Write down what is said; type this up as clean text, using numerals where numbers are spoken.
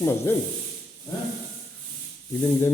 Çıkmaz değil mi? He? Bilim.